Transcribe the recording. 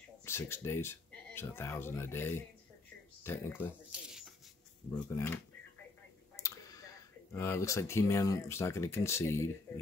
6 days, so 1,000 a day, technically, broken out. Looks like Tman is not going to concede.